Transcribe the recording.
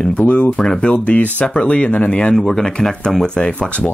In blue. We're going to build these separately, and then in the end we're going to connect them with a flexible